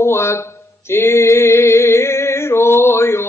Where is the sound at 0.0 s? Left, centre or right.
Left.